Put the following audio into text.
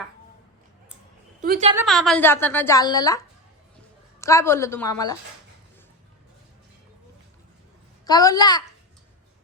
तू विचारलं मामाला जाताना जालन्याला, काय बोललं तू मामाला? काय बोलला?